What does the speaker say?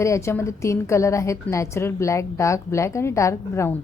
तर याच्यामध्ये तीन कलर आहेत, natural black, dark black आणि डार्क ब्राऊन.